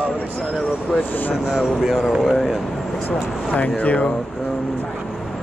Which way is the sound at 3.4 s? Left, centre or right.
Left.